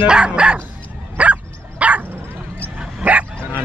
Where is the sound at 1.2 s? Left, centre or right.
Right.